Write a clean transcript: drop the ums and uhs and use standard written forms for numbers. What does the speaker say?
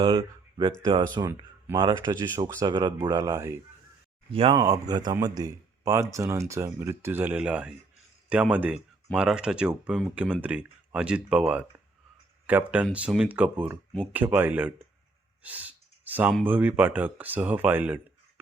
व्यक्त असून महाराष्ट्राची शोकसागरात बुडाला आहे. या अपघातामध्ये 5 जणांचा मृत्यू झालेला आहे. त्यामध्ये महाराष्ट्राचे उपमुख्यमंत्री अजित पवार, कॅप्टन सुमित कपूर मुख्य पायलट, सांभवी पाठक सह पायलट.